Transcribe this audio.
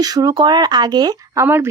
শুরু করার আগে আমার।